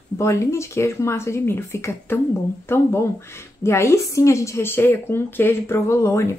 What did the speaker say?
Bolinha de queijo com massa de milho. Fica tão bom, tão bom. E aí sim a gente recheia com um queijo provolone.